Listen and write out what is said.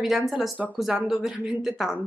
Evidenza la sto accusando veramente tanto.